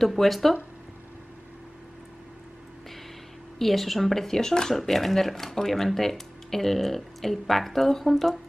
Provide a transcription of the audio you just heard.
Puesto. Y esos son preciosos. Os voy a vender obviamente el pack todo junto.